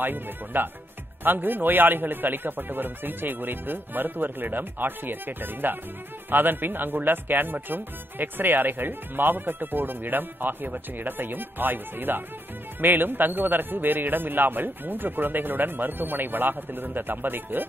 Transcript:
ஆய்வு மேற்கொண்டார். அங்கு நோயாளிகளுக்கு அளிக்கப்பட்டு வரும் சிகிச்சை குறித்து மருத்துவர்களிடம் ஆட்சியர் கேட்டறிந்தார். அதன்பின் அங்குள்ள ஸ்கேன் மற்றும் எக்ஸ்ரே அறைகள், மாவுக்கட்டு போடும் இடம் ஆகியவற்றின் இடத்தையும் ஆய்வு செய்தார். மேலும் தங்குவதற்கு வேறு இடம் இல்லாமல் 3 குழந்தைகளுடன் மருத்துவமனை வளாகத்தில் இருந்த தம்பதிக்கு